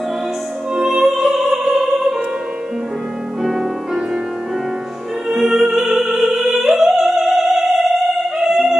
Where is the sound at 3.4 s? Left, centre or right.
Centre.